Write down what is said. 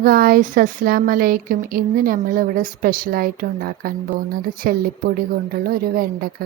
Guys, അസ്സലാമു അലൈക്കും. ഇന്ന് നമ്മളിവിടെ സ്പെഷ്യലായിട്ട് ഉണ്ടാക്കാൻ പോകുന്നത് ചെള്ളിപ്പൊടി കൊണ്ടുള്ള ഒരു വെണ്ടക്ക.